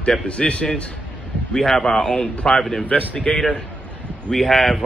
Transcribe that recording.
Depositions. We have our own private investigator. We have